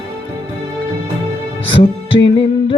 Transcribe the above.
சுற்றி நின்ற.